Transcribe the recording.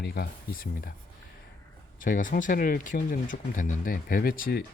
마리가 있습니다. 저희가 성체를 키운 지는 조금 됐는데 벨벳.